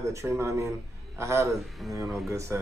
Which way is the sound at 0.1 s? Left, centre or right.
Right.